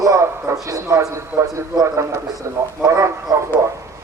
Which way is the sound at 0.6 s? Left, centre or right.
Right.